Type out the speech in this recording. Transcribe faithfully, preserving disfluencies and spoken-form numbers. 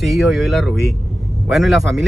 Sí, yo, yo y la Rubí. Bueno, y la familia.